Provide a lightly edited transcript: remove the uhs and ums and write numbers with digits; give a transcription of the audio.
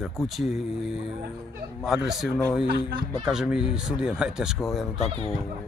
Kući i agresivno i, da kažem, i sudijama je teško jednu takvu.